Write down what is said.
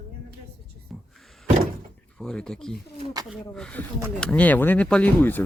Фари такі. Ні, вони не поліруються.